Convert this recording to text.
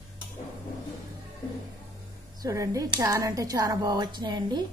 చూడండి, చాలా అంటే చాలా బాగా వచ్చినాయండి.